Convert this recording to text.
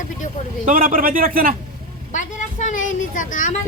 Video করবে। তোমার আব্বার বাড়িতে রাখছে না? বাইরে রাখছো না, এই নির্যাতন আমার।